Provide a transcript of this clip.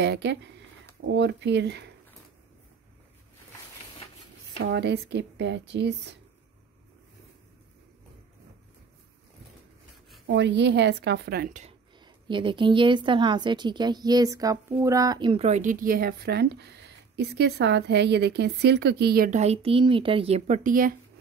Back है। और फिर सारे इसके पैचेस, और ये है इसका फ्रंट। ये देखें ये इस तरह से, ठीक है। ये इसका पूरा एम्ब्रॉयडर्ड ये है फ्रंट। इसके साथ है ये देखें सिल्क की ये 2.5-3 मीटर ये पट्टी है।